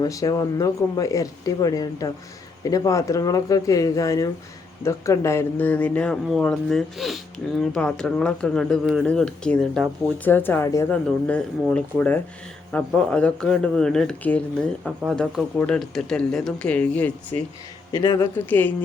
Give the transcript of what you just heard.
പക്ഷെ വന്ന് നോക്കുമ്പോൾ ഇരട്ടി പണിയാണ് കേട്ടോ. പിന്നെ പാത്രങ്ങളൊക്കെ കഴുകാനും ഇതൊക്കെ ഉണ്ടായിരുന്നു. പിന്നെ മോളിന്ന് പാത്രങ്ങളൊക്കെ കണ്ട് വീണ് കിടക്കുകയായിരുന്നു കേട്ടോ. പൂച്ച ചാടിയതാന്ന് തോന്നുന്നു മോളിൽ കൂടെ. അപ്പോൾ അതൊക്കെ കണ്ട് വീണ് കിടക്കുകയായിരുന്നു. അപ്പോൾ അതൊക്കെ കൂടെ എടുത്തിട്ട് എല്ലാതും കഴുകി വെച്ച്. പിന്നെ അതൊക്കെ കഴിഞ്ഞ്.